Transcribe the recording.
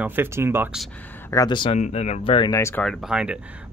15 bucks. I got this in a very nice card behind it.